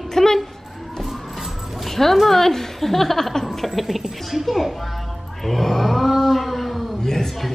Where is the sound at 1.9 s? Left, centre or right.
Centre.